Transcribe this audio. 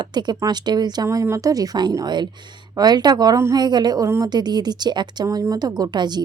থেকে 5 টেবিল চামচ মতো রিফাইন অয়েল। অয়েলটা গরম হয়ে গেলে ওর মধ্যে দিয়ে দিচ্ছি 1 চামচ মতো গোটা জিরে।